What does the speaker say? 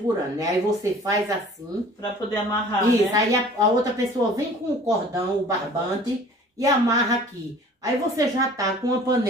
Segurando, né? Aí você faz assim. Pra poder amarrar, né? Isso, Aí a outra pessoa vem com o cordão, o barbante, e amarra aqui. Aí você já tá com uma panela.